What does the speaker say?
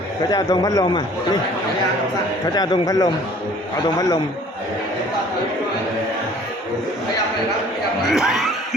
เขาจะเอาตรงพัดลมอ่ะนี่ เขาจะเอาตรงพัดลม เอาตรงพัดลม ขยับเลยครับขยับเลย